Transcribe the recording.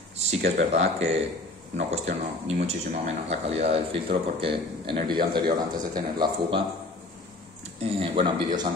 Sí que es verdad que no cuestiono ni muchísimo menos la calidad del filtro, porque en el vídeo anterior, antes de tener la fuga, bueno, en vídeos